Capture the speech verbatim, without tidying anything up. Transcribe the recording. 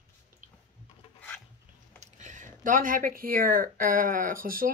Dan heb ik hier uh, gezond.